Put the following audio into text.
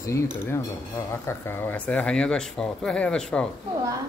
Tá vendo? Ó, a Cacau, essa é a rainha do asfalto. Oi, rainha do asfalto. Olá.